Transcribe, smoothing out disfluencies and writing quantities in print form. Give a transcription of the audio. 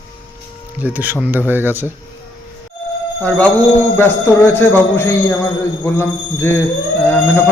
যেহেতু সন্ধে হয়ে গেছে। আর বাবু ব্যস্ত রয়েছে, বাবু সেই আমার বললাম যে।